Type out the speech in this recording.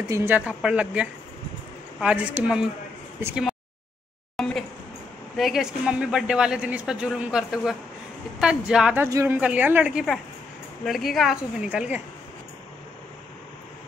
3-4 थप्पड़ लग गए। आज इसकी मम्मी देखिए, इसकी मम्मी बर्थडे वाले दिन इस पर जुल्म करते हुए इतना ज़्यादा जुल्म कर लिया लड़की पे, लड़की का आंसू भी निकल गए।